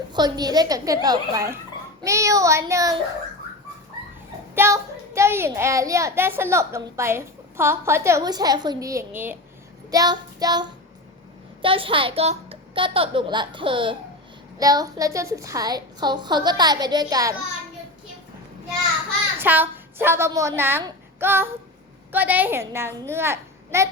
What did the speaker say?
คนดีด้วยกันกันต่อไป มีอยู่วันหนึ่ง เจ้าหญิงแอเรียลได้สลบลงไป เพราะเจอผู้ชายคนดีอย่างนี้ เจ้าชายก็ตกหลุมรักเธอ แล้วจนสุดท้ายเขาก็ตายไปด้วยกัน ก่อนหยุดคลิปอย่าเพิ่ง ชาวประมงนั้นก็ได้เห็นนางเงือกได้